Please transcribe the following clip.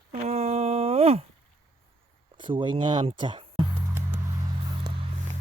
สวยงามจ้ะ